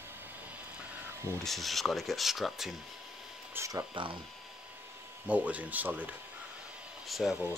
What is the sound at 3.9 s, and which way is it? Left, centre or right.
Speech, right.